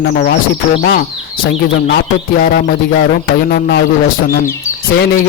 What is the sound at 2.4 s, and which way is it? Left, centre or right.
Speech, left.